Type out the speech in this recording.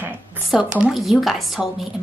So from what you guys told me in